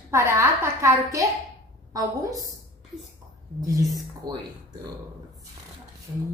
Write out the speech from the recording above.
Para atacar o quê? Alguns? Biscoitos.